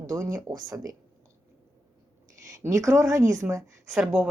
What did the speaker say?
Донні осади. Мікроорганізми, сорбовані.